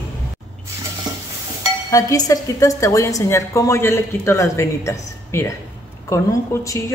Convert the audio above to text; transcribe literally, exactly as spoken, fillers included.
Aquí cerquitas te voy a enseñar cómo yo le quito las venitas. Mira, con un cuchillo.